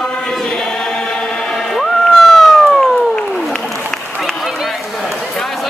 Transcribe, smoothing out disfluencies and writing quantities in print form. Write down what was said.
Guys,